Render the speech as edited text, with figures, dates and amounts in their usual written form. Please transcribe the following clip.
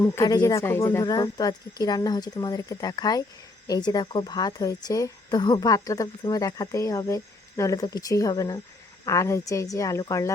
আর এই যে দেখো বন্ধুরা, তো আজকে কি রান্না হয়েছে তোমাদেরকে দেখাই। এই যে দেখো ভাত হয়েছে, তো ভাতটা তো প্রথমে দেখাতেই হবে, নাহলে তো কিছুই হবে না। আর হয়েছে এই যে আলু করলা।